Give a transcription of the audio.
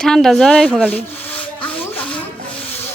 ঠান্ডা জ্বর আইবো খালি।